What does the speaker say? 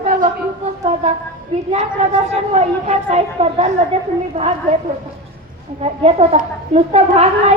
वक्तृत्व स्पर्धा, विज्ञान प्रदर्शन व इतर काही स्पर्धांमध्ये तुम्ही भाग घेत होता. नुसतं भाग नाही.